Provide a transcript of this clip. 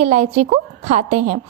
इलायची को खाते हैं।